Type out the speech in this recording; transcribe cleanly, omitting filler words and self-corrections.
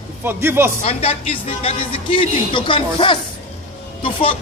Forgive us. And that is the key thing, to confess. To